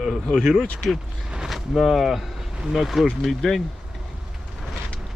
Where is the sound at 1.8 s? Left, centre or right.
Centre.